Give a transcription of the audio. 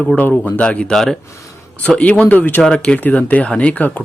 ಗೌಡ ಅವರು ಒಂದಾಗಿದ್ದಾರೆ. ಸೊ ಈ ಒಂದು ವಿಚಾರ ಕೇಳ್ತಿದ್ದಂತೆ ಅನೇಕ.